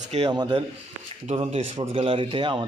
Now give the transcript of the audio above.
আজকে আমাদের দুরন্ত স্পোর্টস গ্যালারিতে আমাদের।